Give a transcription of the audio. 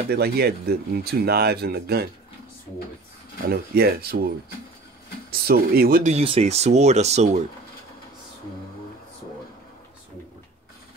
Like he had the two knives and the gun. Swords. I know. Yeah, swords. So, hey, what do you say, sword or sword? Sword. Sword. Sword.